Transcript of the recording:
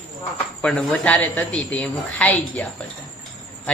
પણ વધારે થતી તે એમ ખાઈ ગયા બધા.